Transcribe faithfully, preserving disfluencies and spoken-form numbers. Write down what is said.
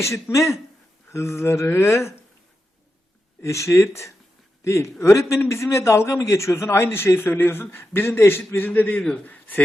Eşit mi? Hızları eşit değil. Öğretmenim bizimle dalga mı geçiyorsun? Aynı şeyi söylüyorsun. Birinde eşit, birinde değil diyorsun.